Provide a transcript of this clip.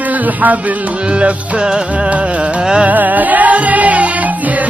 الحبل لفات. يا ريت.